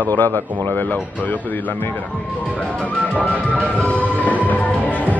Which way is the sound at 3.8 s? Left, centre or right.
Left.